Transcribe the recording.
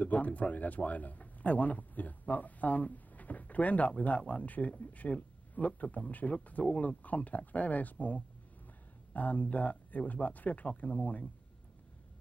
The book in front of me, that's why I know. Oh, wonderful. Yeah. Well, to end up with that one, she looked at them. She looked at all the contacts, very, very small, and it was about 3 o'clock in the morning.